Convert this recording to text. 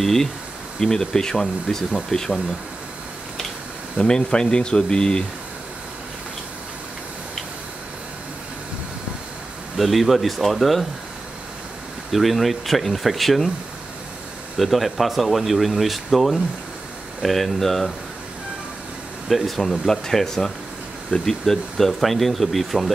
Give me the page one. This is not page one. The main findings will be the liver disorder, urinary tract infection. The dog had passed out one urinary stone, and that is from the blood test. The findings will be from the